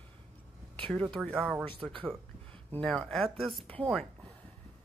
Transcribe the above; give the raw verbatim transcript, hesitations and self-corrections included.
Two to three hours to cook. Now at this point,